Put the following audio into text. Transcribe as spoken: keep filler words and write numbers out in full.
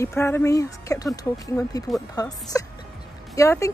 You proud of me? I kept on talking when people went past. Yeah, I think.